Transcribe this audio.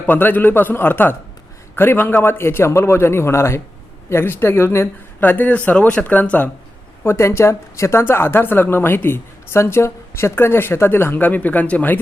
15 जुलैपासून अर्थात खरीप हंगामात याची अंमलबजावणी होणार आहे. ॲग्रीस्टॅक योजनेत राज्यातील सर्व शेतकऱ्यांचा व त्यांच्या शेतांचा आधार संलग्न माहिती संच, शेतकऱ्यांच्या शेतातील हंगामी पिकांचे माहिती.